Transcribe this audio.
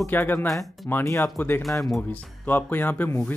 तो क्या करना है, मानिए आपको देखना है मूवीज़, तो आपको यहाँ पे मूवीज़।